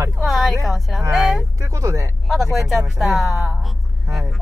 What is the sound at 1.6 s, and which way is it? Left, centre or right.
Speech, right.